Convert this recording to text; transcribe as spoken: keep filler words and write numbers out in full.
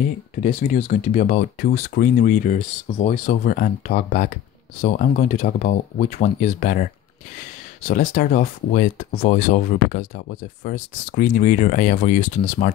Today's video is going to be about two screen readers, VoiceOver and TalkBack. So I'm going to talk about which one is better. So let's start off with VoiceOver because that was the first screen reader I ever used on the smartphone.